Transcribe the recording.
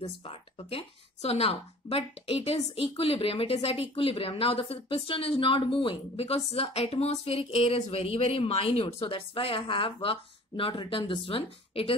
This part. Okay, so now, but it is equilibrium, it is at equilibrium. Now the piston is not moving because the atmospheric air is very, very minute. So that's why I have not written this one. It